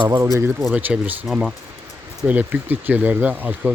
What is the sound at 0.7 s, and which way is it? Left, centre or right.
Speech, right.